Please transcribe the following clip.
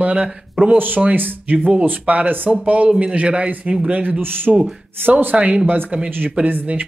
Promoções de voos para São Paulo, Minas Gerais, Rio Grande do Sul são saindo basicamente de Presidente